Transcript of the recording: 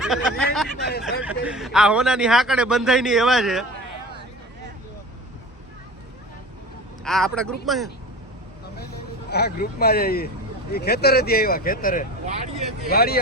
આ હોનાની હાકડે બંધાઈ ની એવા છે. આ આપણા ગ્રુપમાં છે. આ ગ્રુપમાં છે. એ ખેતરેથી આવ્યા, ખેતરે વાડીએ.